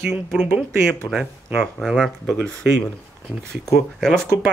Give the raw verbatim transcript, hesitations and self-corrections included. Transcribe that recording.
Um, por um bom tempo, né? Ó, olha lá que bagulho feio, mano. Como que ficou? Ela ficou